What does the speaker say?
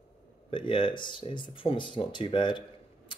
But yeah, the performance is not too bad.